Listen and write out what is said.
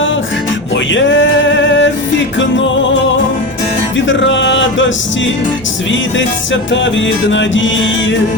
Моє вікно від радості світиться та від надії.